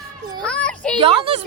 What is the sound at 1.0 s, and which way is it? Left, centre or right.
Speech, centre.